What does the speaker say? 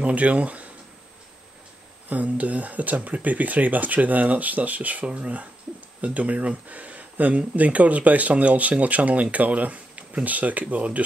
Module and a temporary PP3 battery there. That's just for the dummy run. The encoder is based on the old single channel encoder, printed circuit board.